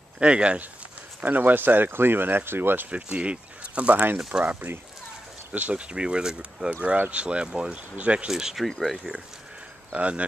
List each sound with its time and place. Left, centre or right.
0.2 s speech: right
1.2 s speech: right
2.9 s speech: right
8.3 s speech: centre
8.6 s speech: centre
9.9 s speech: right